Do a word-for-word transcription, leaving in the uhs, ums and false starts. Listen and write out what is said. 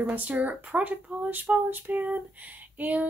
Master Project Polish Polish Pan, and